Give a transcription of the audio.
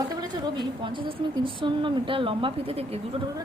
বলেছে রবি 50.30 মিটার লম্বা ফিতে থেকে দুটো টুকরো।